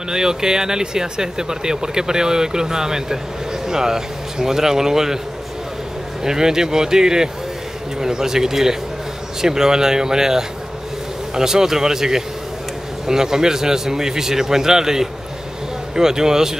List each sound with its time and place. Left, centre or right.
0.1 s speech: centre
6.2 s speech: centre